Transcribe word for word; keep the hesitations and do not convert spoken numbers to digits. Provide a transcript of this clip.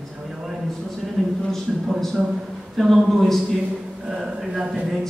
Y avoir en estos elementos el profesor Fernando Esqué, uh, la tendencia.